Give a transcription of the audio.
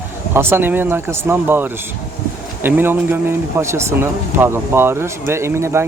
Hasan Emine'nin arkasından bağırır. Emine onun gömleğinin bir parçasını, pardon, bağırır ve Emine ben